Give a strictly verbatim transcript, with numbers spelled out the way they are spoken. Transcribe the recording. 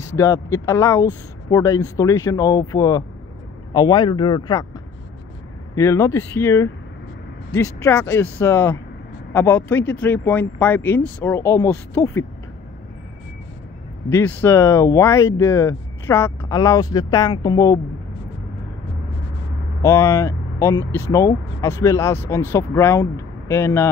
That it allows for the installation of uh, a wider track. You'll notice here this track is uh, about twenty-three point five inch or almost two feet. This uh, wide uh, track allows the tank to move on, on snow as well as on soft ground and uh,